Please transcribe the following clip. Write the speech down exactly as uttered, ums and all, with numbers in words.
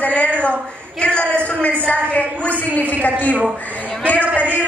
De Lerdo, quiero darles un mensaje muy significativo. Quiero pedir